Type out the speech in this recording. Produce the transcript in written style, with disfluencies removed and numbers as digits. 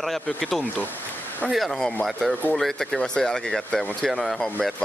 Rajapyykki tuntuu? No hieno homma, että kuulin itsekin vasta jälkikäteen, mutta hienoja hommia, että.